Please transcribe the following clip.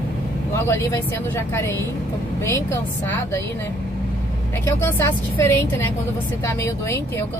Logo ali vai sendo Jacareí. Tô bem cansada aí, né? É que é um cansaço diferente, né? Quando você tá meio doente, é um